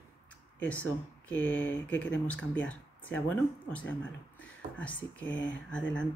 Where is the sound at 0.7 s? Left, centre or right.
Centre.